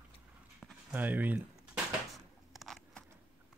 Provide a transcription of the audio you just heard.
I will.